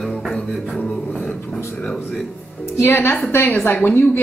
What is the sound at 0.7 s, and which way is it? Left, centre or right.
Beatboxing, left.